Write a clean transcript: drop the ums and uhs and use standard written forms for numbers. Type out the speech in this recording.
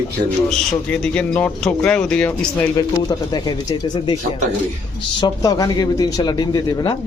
দর্শক, এদিকে নট ঠোকরায়, ওদিকে ইসমাইল ভাই কবুতরটা দেখাই দিতে চাইতেছে, দেখি সপ্তাহ খানিকের ভিতরে ইনশাল্লাহ ডিম দিয়ে দেবে না।